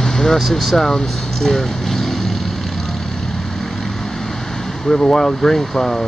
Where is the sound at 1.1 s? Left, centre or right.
Centre.